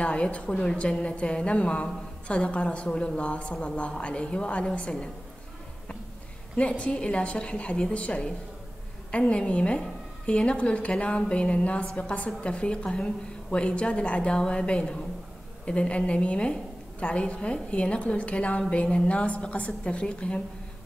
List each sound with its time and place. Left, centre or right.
0.0 s a woman's voice: centre
6.5 s a woman's voice: centre